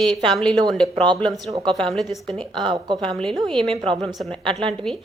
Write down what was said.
ఫ్యామిలీలో ఉండే ప్రాబ్లమ్స్ ఒక ఫ్యామిలీ తీసుకుని ఆ ఒక్క ఫ్యామిలీలో ఏమేమి ప్రాబ్లమ్స్ ఉన్నాయి అట్లాంటివి.